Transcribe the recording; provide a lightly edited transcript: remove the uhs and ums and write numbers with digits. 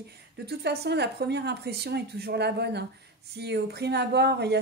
De toute façon, la première impression est toujours la bonne, hein. Si au prime abord, il y a